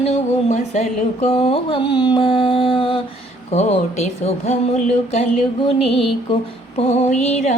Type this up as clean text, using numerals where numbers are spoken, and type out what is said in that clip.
నువ్వు మసలుకోవమ్మా. కోటి శుభములు కలుగు నీకు పోయిరా.